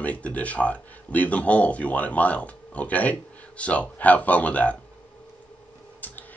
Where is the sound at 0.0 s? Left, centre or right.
Left.